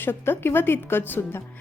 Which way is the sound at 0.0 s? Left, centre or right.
Left.